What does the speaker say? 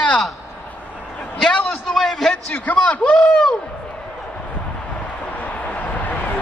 Yell as the wave hits you. Come on. Woo!